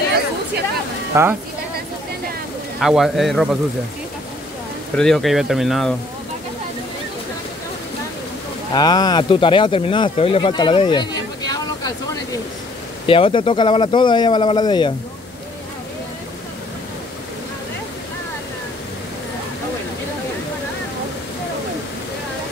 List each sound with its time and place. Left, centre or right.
1.1 s speech: centre
2.8 s speech: centre
4.9 s speech: centre
8.7 s speech: centre
13.0 s speech: left